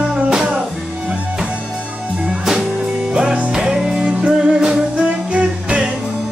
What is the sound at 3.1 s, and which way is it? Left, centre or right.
Music, centre.